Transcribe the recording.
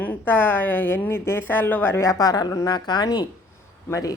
ఎన్ని దేశాల్లో వారి వ్యాపారాలు ఉన్నా కానీ మరి.